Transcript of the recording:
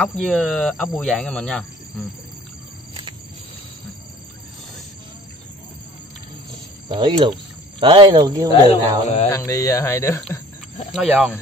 Ốc với ốc bươu vàng cho mình nha. Tới luôn. Tới luôn chứ không đường nào nữa. Ăn đi hai đứa. Nó giòn.